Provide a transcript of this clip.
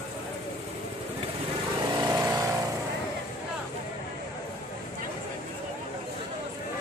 (no speech)